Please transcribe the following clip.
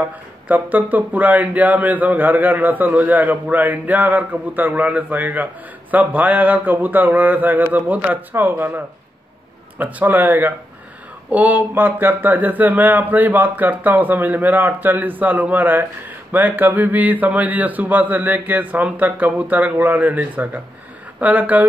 तब तक तो पूरा इंडिया में सब घर घर नस्ल हो जाएगा। पूरा इंडिया अगर कबूतर उड़ाने सकेगा, सब भाई अगर कबूतर उड़ाने सकेगा तो बहुत अच्छा होगा ना, अच्छा लगेगा। वो बात करता है, जैसे मैं अपनी ही बात करता हूँ, समझ लीजिए मेरा 48 साल उम्र है, मैं कभी भी समझ लीजिए सुबह से लेके शाम तक कबूतर उड़ाने नहीं सका। मैंने कभी।